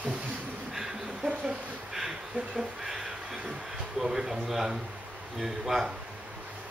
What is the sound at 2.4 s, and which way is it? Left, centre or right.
Speech, right.